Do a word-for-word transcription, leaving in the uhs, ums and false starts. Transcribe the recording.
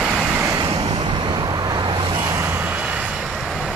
(no speech)